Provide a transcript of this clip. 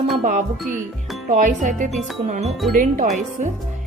మా బాబుకి టాయ్స్ అయితే తీసుకున్నాను, వుడెన్ టాయ్స్.